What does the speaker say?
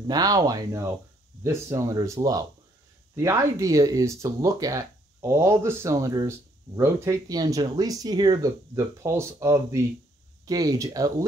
Now I know this cylinder is low. The idea is to look at all the cylinders, rotate the engine, at least you hear the pulse of the gauge at